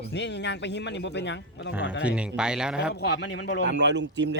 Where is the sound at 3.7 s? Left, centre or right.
Right.